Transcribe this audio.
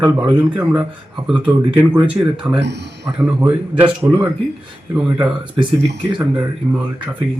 Total 12 জনকে আমরা আপাতত ডিটেন করেছি, এদের থানায় পাঠানো হয়ে জাস্ট হলো আর কি, এবং এটা specific case under immoral trafficking.